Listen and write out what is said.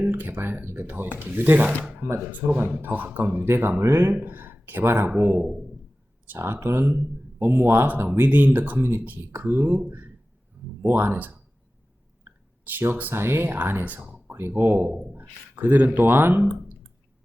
개발, 그러니까 더 이렇게 유대감, 한마디로 서로가 더 가까운 유대감을 개발하고, 자, 또는 뭐뭐와 그다음 within the community, 그 뭐 안에서, 지역사회 안에서. 그리고 그들은 또한.